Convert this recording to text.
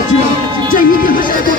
ছিল, যে ইতিহাসের।